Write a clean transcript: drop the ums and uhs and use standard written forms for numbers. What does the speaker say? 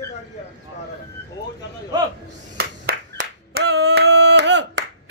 اوہ چڑھدا۔